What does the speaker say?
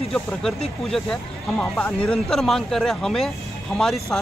जो प्राकृतिक पूजक है, हम निरंतर मांग कर रहे हैं, हमें हमारी।